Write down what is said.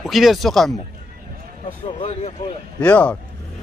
وكي داير السوق عمو؟ السوق غالي يا خويا. ياك.